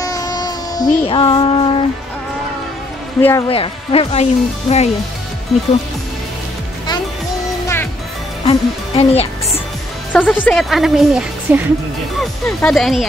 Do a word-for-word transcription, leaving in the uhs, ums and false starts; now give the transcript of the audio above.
We are... We are where? Where are you? Where are you, Miku? N E X. Sounds like you're saying at Animaniacs. Not the N E.